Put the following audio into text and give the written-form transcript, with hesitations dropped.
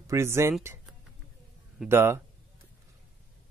Present the